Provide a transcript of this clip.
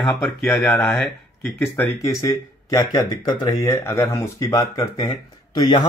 यहाँ पर किया जा रहा है कि किस तरीके से क्या क्या दिक्कत रही है। अगर हम उसकी बात करते हैं तो यहाँ।